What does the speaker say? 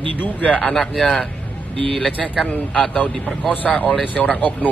Diduga anaknya dilecehkan atau diperkosa oleh seorang oknum.